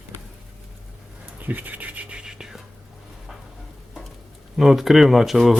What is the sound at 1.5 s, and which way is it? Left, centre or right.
Scratch, right.